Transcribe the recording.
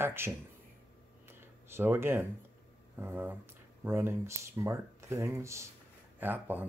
Action. So again, running SmartThings app on